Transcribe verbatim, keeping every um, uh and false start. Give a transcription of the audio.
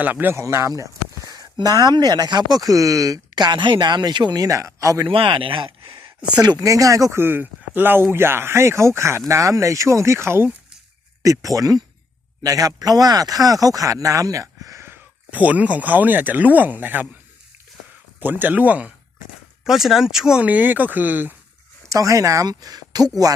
ำหรับเรื่องของน้ำเนี่ย น้ำเนี่ยนะครับก็คือการให้น้ำในช่วงนี้น่ะเอาเป็นว่าเนี่ยนะฮะ สรุปง่าย ๆก็คือ เราอย่าให้เขาขาดน้ำในช่วงที่เขา ติดผล นะครับ เพราะว่าถ้าเขาขาดน้ำเนี่ย ผลของเขาเนี่ยจะร่วงนะครับ ผลจะร่วง เพราะฉะนั้นช่วงนี้ก็คือ ต้องให้น้ำทุกวัน